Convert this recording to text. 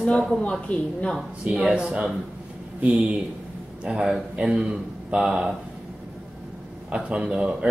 No como aquí, no. Sí, es, y en la otoño.